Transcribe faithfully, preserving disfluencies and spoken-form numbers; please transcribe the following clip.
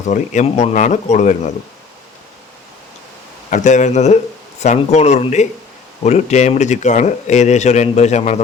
Sorry, M ഒന്നാണ് code വരുന്നത്. അടുത്ത വരുന്നത് സൺകോണൂറിന്റെ ഒരു ടേംഡ് ചിക്കാണ്. ഏകദേശം ഒരു എൺപത് ശതമാനത്തോളം.